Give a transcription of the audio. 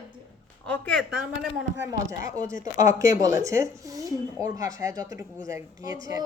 ওকে, তার মানে মনে হয় মজা। ও যেহেতু ওকে বলেছে, ওর ভাষায় যতটুকু বোঝা গিয়েছে।